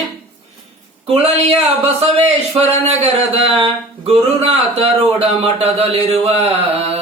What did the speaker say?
ಕುಳಲಿಯ ಬಸವೇಶ್ವರ ನಗರದ ಗುರುನಾಥ ರೋಡ ಮಠದಲ್ಲಿರುವ.